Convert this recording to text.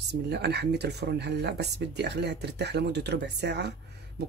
بسم الله. أنا حميت الفرن هلا، بس بدي أخليها ترتاح لمدة ربع ساعة.